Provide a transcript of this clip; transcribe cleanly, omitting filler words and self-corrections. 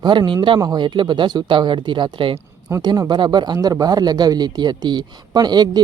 ભર નિંદ્રામાં હોય એટલે બધા સૂતા હોય અડધી રાત્રે. હું તેનો બરાબર અંદર બહાર લગાવી લેતી હતી. પણ એક દી.